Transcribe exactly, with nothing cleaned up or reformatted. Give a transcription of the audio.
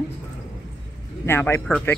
Now by Perfect.